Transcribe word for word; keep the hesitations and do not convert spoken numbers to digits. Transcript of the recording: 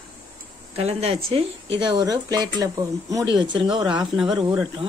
கலந்தாச்சு. இதை ஒரு பிளேட்டில் போ மூடி வச்சுருங்க. ஒரு of an hour ஊறட்டும்.